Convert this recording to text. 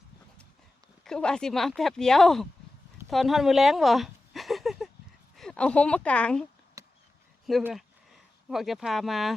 คือว่าสิมาแป๊บเดียว ถอนฮอดมือแรงบ่ เอาโฮมมากลาง ดูค่ะ บอกจะพามา